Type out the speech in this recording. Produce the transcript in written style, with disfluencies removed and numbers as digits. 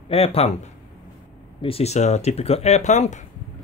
Air pump. This is a typical air pump.